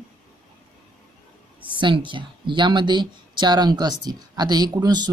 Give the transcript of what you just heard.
संख्या, यामध्ये 4 अंक असतील. आता हे कुठून?